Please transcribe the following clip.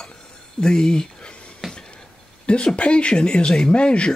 The dissipation is a measure.